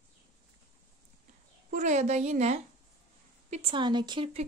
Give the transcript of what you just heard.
Buraya da yine bir tane kirpik.